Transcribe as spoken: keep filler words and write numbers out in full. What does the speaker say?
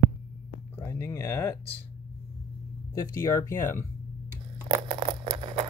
Grinding at fifty R P M.